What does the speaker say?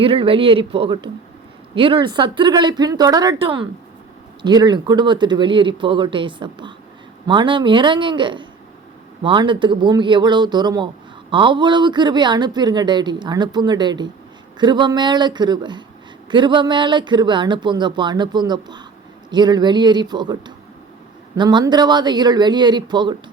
இருள் வெளியேறி போகட்டும். இருள் சத்துருக்களை பின்தொடரட்டும். இருள் குடும்பத்துட்டு வெளியேறி போகட்டும் ஏசப்பா. மனம் இறங்குங்க. வானத்துக்கு பூமிக்கு எவ்வளவு தூரமோ அவ்வளவு கிருபை அனுப்பிடுங்க டேடி, அனுப்புங்க டேடி. கிருபை மேலே கிருபை, கிருபை மேலே கிருபை அனுப்புங்கப்பா, அனுப்புங்கப்பா. இருள் வெளியேறி போகட்டும். இந்த மந்திரவாத இருள் வெளியேறி போகட்டும்.